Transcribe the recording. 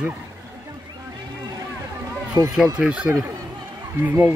Sosyal tesisleri, yüzme.